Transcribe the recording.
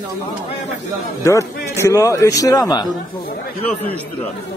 4 kilo 3 lira mı? Kilosu 3 lira.